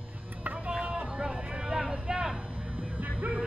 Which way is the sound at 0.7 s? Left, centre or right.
Centre.